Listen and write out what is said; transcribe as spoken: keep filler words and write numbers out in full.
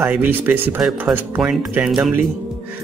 I will specify first point randomly.